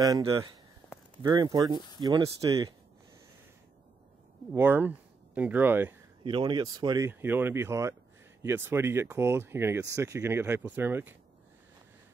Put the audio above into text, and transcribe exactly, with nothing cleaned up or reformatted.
And uh, very important, you want to stay warm and dry. You don't want to get sweaty, you don't want to be hot. You get sweaty, you get cold, you're going to get sick, you're going to get hypothermic.